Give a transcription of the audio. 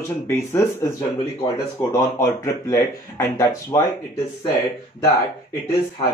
Basis is generally called as codon or triplet, and that's why it is said that it is